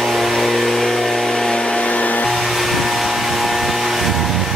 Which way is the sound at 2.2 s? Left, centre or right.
Centre.